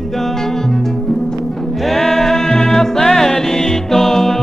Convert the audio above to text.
Estelito.